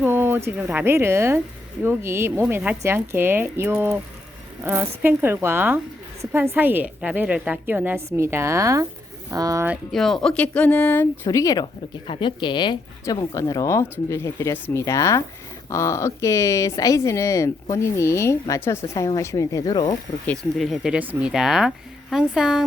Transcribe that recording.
그리고 지금 라벨은 여기 몸에 닿지 않게 요 스팽클과 스판 사이에 라벨을 딱 끼워 놨습니다. 요 어깨끈은 조리개로 이렇게 가볍게 좁은 끈으로 준비를 해 드렸습니다. 어깨 사이즈는 본인이 맞춰서 사용하시면 되도록 그렇게 준비를 해 드렸습니다. 항상.